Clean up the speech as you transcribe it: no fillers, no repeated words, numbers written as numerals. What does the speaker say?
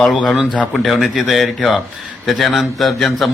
वाळू घालून झाकून ठेवण्याची तयारी ठेवा. त्याच्यानंतर ज्यांचा